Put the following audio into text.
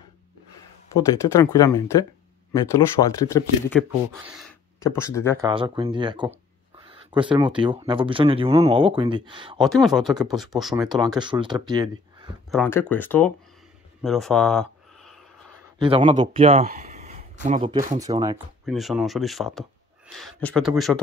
Potete tranquillamente metterlo su altri treppiedi che possedete a casa, quindi ecco, questo è il motivo. Ne avevo bisogno di uno nuovo, quindi ottimo il fatto che posso metterlo anche sul treppiedi, però anche questo me lo fa, gli dà una doppia funzione, ecco, quindi sono soddisfatto. Vi aspetto qui sotto.